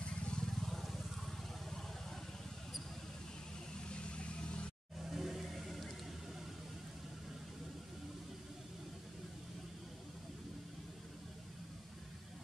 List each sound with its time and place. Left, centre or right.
0.0 s vehicle: left
0.6 s vehicle: centre
3.9 s vehicle: left
5.1 s vehicle: centre